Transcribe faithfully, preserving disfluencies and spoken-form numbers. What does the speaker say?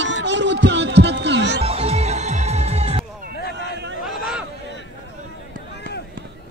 और ऊंचा छक्का।